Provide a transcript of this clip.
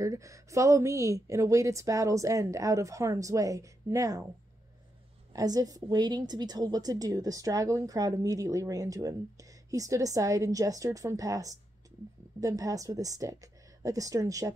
Follow me and await its battle's end out of harm's way. Now!" As if waiting to be told what to do, the straggling crowd immediately ran to him. He stood aside and gestured them past with his stick, like a stern shepherd.